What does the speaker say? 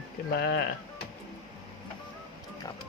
ขึ้นมา ครับ